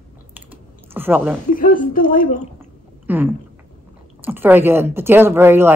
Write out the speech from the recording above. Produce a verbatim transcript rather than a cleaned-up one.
Because of the label. Mm. It's very good. Potatoes are very like.